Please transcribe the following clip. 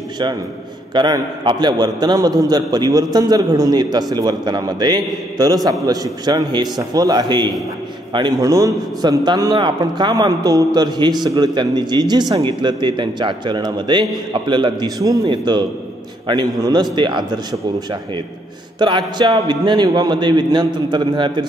शिक्षण. कारण आपल्या वर्तनामधून जर परिवर्तन जर घडून येत असेल वर्तनामध्ये, तरच आपलं शिक्षण हे सफल आहे. आणि म्हणून संतांना आपण का मानतो, तर हे सगळं त्यांनी जे जे सांगितलं ते त्यांच्या आचरणामध्ये आपल्याला दिसून येतं आणि म्हणूनच ते आदर्श पुरुष आहेत. तर आजच्या विज्ञान युगामध्ये विज्ञान तंत्रज्ञानातील